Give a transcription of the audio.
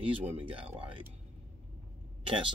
These women got like cast.